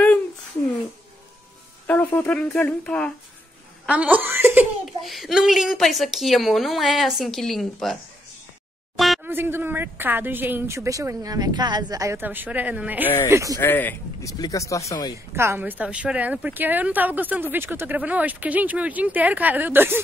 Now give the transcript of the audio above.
Gente, ela falou pra mim que ia limpar. Amor, não limpa isso aqui, amor. Não é assim que limpa. Estamos indo no mercado, gente. O B chegou na minha casa, aí eu tava chorando, né? É. Explica a situação aí. Calma, eu estava chorando porque eu não tava gostando do vídeo que eu tô gravando hoje. Porque, gente, meu dia inteiro, cara, deu 2